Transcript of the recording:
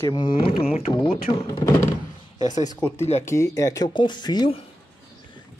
Que é muito, muito útil. Essa escotilha aqui é a que eu confio.